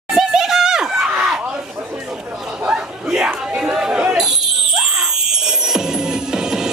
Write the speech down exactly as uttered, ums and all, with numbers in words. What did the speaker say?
先生が。